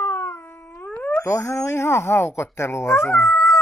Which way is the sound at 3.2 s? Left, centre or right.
Left.